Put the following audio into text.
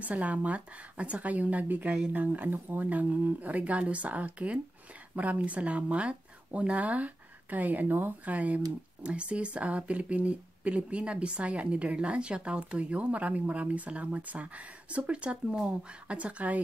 Salamat. At saka yung nagbigay ng ano ko, ng regalo sa akin. Maraming salamat. Una, kay sis Pilipina Bisaya Netherlands, shout out to you. Maraming maraming salamat sa super chat mo. At saka